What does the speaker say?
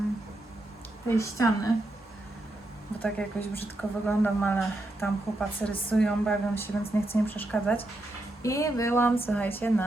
tej ściany, bo tak jakoś brzydko wyglądam, ale tam chłopacy rysują, bawią się, więc nie chcę im przeszkadzać. I byłam, słuchajcie, na